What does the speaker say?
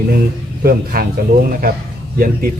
หนึ่งเพิ่มข้างกระโหลงนะครับเหรียญติด